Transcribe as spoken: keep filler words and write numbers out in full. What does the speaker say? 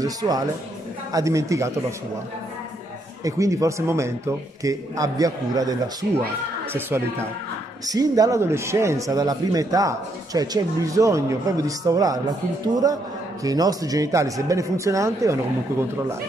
Sessuale, ha dimenticato la sua. E quindi forse è il momento che abbia cura della sua sessualità, sin dall'adolescenza, dalla prima età, cioè c'è bisogno proprio di instaurare la cultura che i nostri genitali, sebbene funzionanti, vanno comunque controllati.